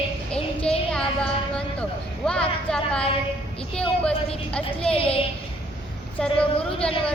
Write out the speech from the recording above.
यांचेही आभार मानतो व आजचा कार्य इथे उपस्थित असलेले सर्व गुरुजन.